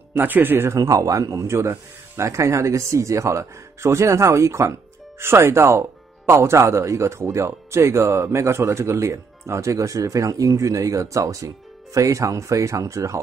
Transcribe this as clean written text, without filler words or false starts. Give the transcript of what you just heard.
那确实也是很好玩。我们就呢来看一下这个细节好了。首先呢，它有一款帅到爆炸的一个头雕，这个 Megatron 的这个脸啊，这个是非常英俊的一个造型，非常非常之好。